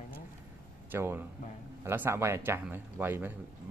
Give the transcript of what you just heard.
ចូល បាទ។ ឥឡូវសាកវាយអាចាស់មើលវាយមើល។